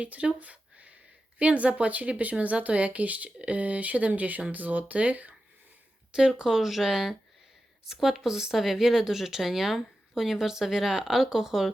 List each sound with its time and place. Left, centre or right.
0.0 s speech: right
3.2 s speech: right
3.5 s speech: right
6.1 s speech: centre